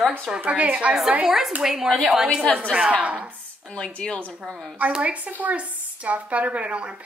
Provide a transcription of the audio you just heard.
Drugstore brands too. Sephora's way more fun And it always has to look around. discounts and like deals and promos. I like Sephora's stuff better, but I don't want to